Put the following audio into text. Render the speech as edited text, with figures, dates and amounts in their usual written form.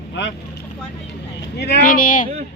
ฮะ นี่แล้ว นี่เด้